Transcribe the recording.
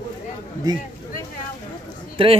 De 3